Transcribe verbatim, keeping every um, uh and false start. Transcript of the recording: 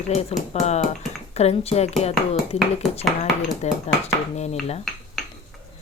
ಸ್ವಲ್ಪ ಕ್ರಂಚಿಯಾಗಿ ಅದು ತಿನ್ನಲಿಕ್ಕೆ ಚೆನ್ನಾಗಿರುತ್ತೆ ಅಂತ ಅಷ್ಟೇ, ಇನ್ನೇನಿಲ್ಲ.